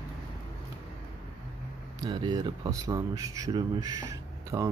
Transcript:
Her yeri paslanmış, çürümüş. Tamir.